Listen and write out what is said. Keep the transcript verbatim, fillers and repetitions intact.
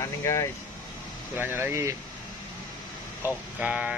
Running guys. Sebelahnya lagi. Oke.